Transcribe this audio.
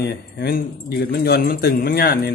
ให้มันยืดมันหย่อนมันตึงมันงานนี่